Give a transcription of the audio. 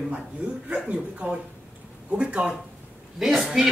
Mà giữ rất nhiều cái coin của Bitcoin. These people.